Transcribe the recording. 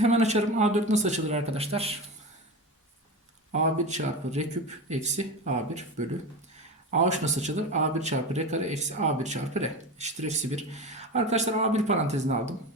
Hemen açarım. A4 nasıl açılır arkadaşlar? A1 çarpı R küp eksi A1 bölü. A3 nasıl açılır? A1 çarpı R kare eksi A1 çarpı R eşittir eksi 1. Arkadaşlar, A1 parantezini aldım.